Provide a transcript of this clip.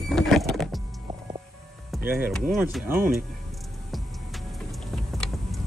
Yeah, I had a warranty on it.